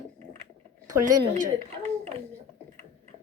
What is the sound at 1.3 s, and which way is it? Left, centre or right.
Speech, right.